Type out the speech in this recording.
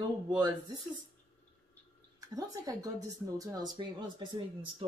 No words. This is, I don't think I got this note when I was purchasing it in store.